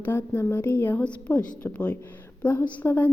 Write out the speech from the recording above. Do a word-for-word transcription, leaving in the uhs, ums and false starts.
Благодатна Марія, Господь з тобою, благословенна.